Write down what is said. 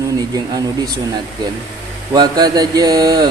Jeung anu disunatkeun. Wa kadza jeung.